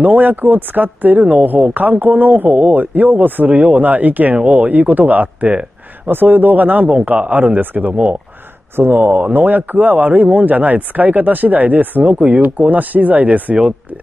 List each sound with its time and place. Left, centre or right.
0.0 s speech: right
2.5 s speech: right
2.8 s speech: right
4.4 s speech: right
4.6 s speech: right
6.0 s speech: right
7.9 s speech: right
8.8 s speech: right
9.3 s speech: right
12.0 s speech: right
12.4 s speech: right